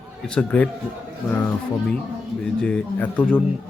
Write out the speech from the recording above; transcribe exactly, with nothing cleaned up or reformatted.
It's a great for me যে এতজন।